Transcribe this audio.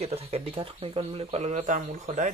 এটা থাকে। দ্বিঘাত সমীকৰণ বুলি কোৱাৰ লগে লগে তাৰ মূল সদায়।